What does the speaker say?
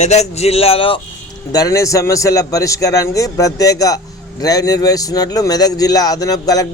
మెదక్ జిల్లాలో ధరణి సమస్యల పరిష్కారానికి ప్రత్యేక డ్రైవ్ నిర్వహిస్తున్నట్లు మెదక్ జిల్లా అదనపు కలెక్టర్.